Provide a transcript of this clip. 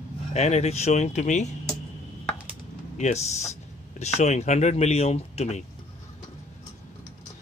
And it is showing to me, yes, it is showing 100 milliohm to me.